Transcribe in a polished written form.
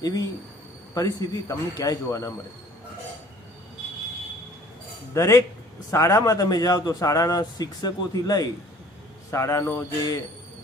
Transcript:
એવી પરિસ્થિતિ તમને ક્યાંય જોવા ના મળે. દરેક શાળામાં તમે જાઓ તો શાળાના શિક્ષકોથી લઈ શાળાનો જે